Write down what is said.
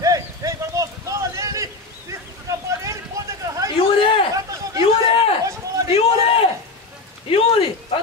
Ei, ei, Barbosa, cola nele! Se escapar dele, pode agarrar. Yuri! Yuri! Yuri! Yuri!